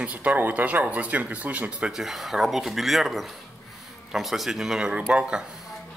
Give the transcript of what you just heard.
Со второго этажа, вот за стенкой слышно, кстати, работу бильярда. Там соседний номер рыбалка.